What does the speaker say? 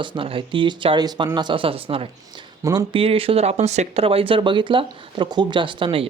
असणार आहे, 30, 40, 50 असं असणार आहे. म्हणून पी रेशो जर आपण सेक्टर वाईज जर बघितला तर खूप जास्त नाही आहे.